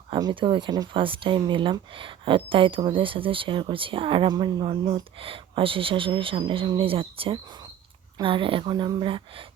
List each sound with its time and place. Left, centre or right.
0.1 s speech: centre